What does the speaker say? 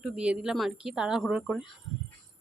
একটু দিয়ে দিলাম আর কি, তাড়াহুড়ো করে।